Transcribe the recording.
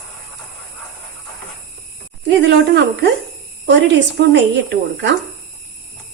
ഇനി ഇതിലോട്ട് നമുക്ക് 1 ടീസ്പൂൺ നെയ്യ് ഇട്ട് കൊടുക്കാം.